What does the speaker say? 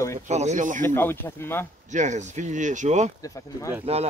خلص يلا حملوا. لف على وجهة ما. جاهز في شو؟ لف على. لا لا.